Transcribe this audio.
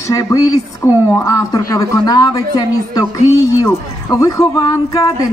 Пшебильську, авторка-виконавиця, місто Київ, вихованка.